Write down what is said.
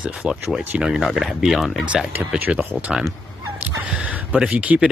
It fluctuates. You know, you're not going to be on exact temperature the whole time. But if you keep it